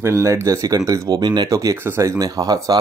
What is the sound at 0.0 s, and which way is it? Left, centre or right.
Speech, right.